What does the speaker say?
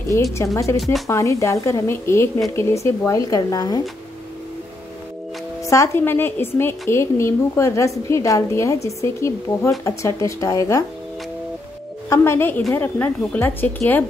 1 चम्मच। अब इसमें पानी डालकर हमें 1 मिनट के लिए इसे बॉईल करना है। साथ ही मैंने इसमें एक नींबू का रस भी डाल दिया है, जिससे कि बहुत अच्छा टेस्ट आएगा। अब मैंने इधर अपना ढोकला चेक किया है,